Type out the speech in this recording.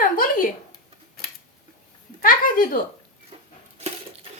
बोल की, काय खायची तू?